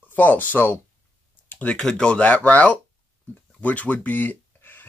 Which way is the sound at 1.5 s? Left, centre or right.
Left.